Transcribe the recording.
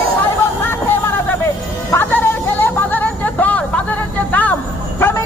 ভাই বোন না খেয়ে মারা যাবে। বাজারে গেলে বাজারের যে দর, বাজারের যে দাম, শ্রমিক।